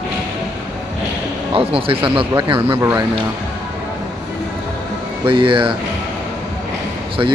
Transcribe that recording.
I was gonna say something else, but I can't remember right now. But yeah, so you